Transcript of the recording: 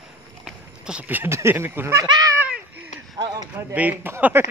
Ito sa piyada yan ko na. Oo, Bay Park.